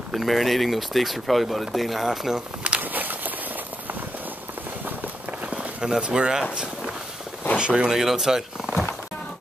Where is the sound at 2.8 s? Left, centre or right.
Right; by 6.4 s centre.